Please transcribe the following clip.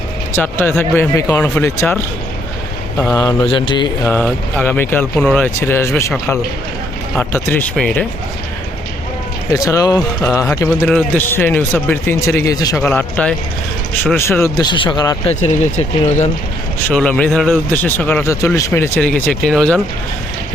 4টায় থাকবে এমভি কর্ণফুলী 4। নৌযানটি আগামীকাল পুনরায় ছেড়ে আসবে সকাল 8টা 30 মিনিটে। এছাড়াও হাকিমুদ্দিনের উদ্দেশ্যে নিউ সাব্বির 3 ছেড়ে গিয়েছে সকাল 8টায়। সুরেশ্বরের উদ্দেশ্যে সকাল 8টায় ছেড়ে গিয়েছে একটি নৌযান। শৌলা মৃধারের উদ্দেশ্যে সকাল 8টা 40 মিনিটে ছেড়ে গিয়েছে একটি নৌযান।